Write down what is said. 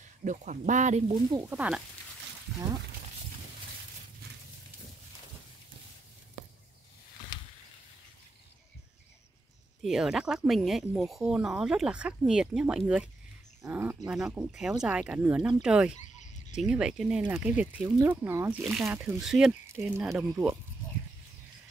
Được khoảng 3 đến 4 vụ các bạn ạ. Đó. Thì ở Đắk Lắk mình ấy, mùa khô nó rất là khắc nghiệt nhé mọi người. Đó, và nó cũng kéo dài cả nửa năm trời. Chính vì vậy cho nên là cái việc thiếu nước nó diễn ra thường xuyên trên đồng ruộng.